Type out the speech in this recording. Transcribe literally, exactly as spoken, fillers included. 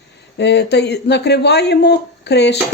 Е, та й накриваємо кришкою.